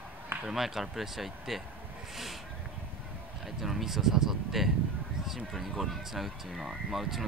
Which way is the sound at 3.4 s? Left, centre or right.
Centre.